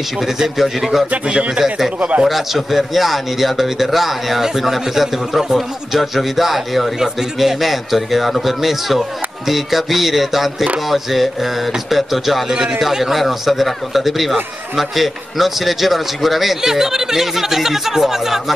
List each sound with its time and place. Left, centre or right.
0.6 s speech: centre
2.0 s speech: right
2.2 s a man's voice: centre